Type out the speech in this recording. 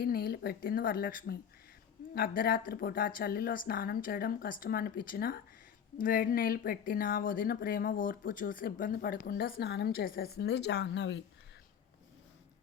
నీళ్ళు పెట్టింది వరలక్ష్మి. అర్ధరాత్రిపూట ఆ చలిలో స్నానం చేయడం కష్టమనిపించినా వేడి నీళ్ళు పెట్టిన వదిన ప్రేమ, ఓర్పు చూసి ఇబ్బంది పడకుండా స్నానం చేసేసింది జాహ్నవి.